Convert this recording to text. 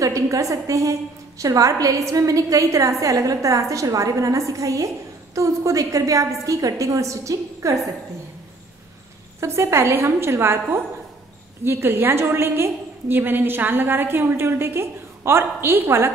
Cutting कर सकते हैं। शलवार प्लेलिस्ट में मैंने कई तरह से अलग अलग तरह से शलवारें बनाना सिखाई है, तो उसको देखकर भी आप इसकी कटिंग और स्टिचिंग कर सकते हैं। सबसे पहले हम शलवार को ये कलियां जोड़ लेंगे। ये मैंने निशान लगा रखे हैं उल्टे उल्टे के, और एक वाला।